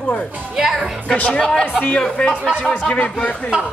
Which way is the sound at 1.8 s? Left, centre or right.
Left.